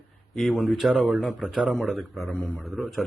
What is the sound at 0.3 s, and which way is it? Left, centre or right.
A man's voice, centre.